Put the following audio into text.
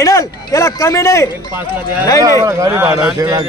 Final, त्याला कमी नाही. नाही नाही. गाडी भाडं.